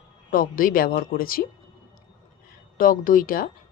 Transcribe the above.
টক দই ব্যবহার করেছি। টক দইটা।